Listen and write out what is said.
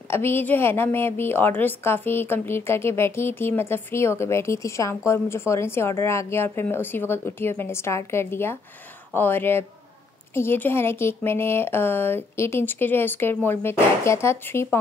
अभी जो है ना मैं अभी ऑर्डर्स काफ़ी कंप्लीट करके बैठी थी, मतलब फ्री होकर बैठी थी शाम को, और मुझे फ़ौरन से ऑर्डर आ गया और फिर मैं उसी वक्त उठी और मैंने स्टार्ट कर दिया। और ये जो है ना केक मैंने 8 इंच के जो है स्क्वायर मोल्ड में तैयार किया था। 3 पाउंड।